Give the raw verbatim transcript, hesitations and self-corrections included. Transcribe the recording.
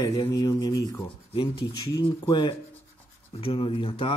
Gli anni di un mio amico, venticinque, giorno di Natale.